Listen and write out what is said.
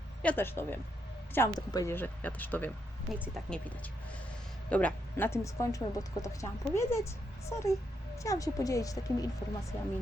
Ja też to wiem. Chciałam tylko powiedzieć, że ja też to wiem. Nic i tak nie widać. Dobra, na tym skończmy, bo tylko to chciałam powiedzieć. Sorry. Chciałam się podzielić takimi informacjami.